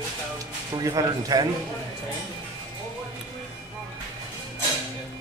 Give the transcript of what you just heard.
310.